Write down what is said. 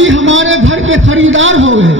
हमारे घर के खरीदार हो गए।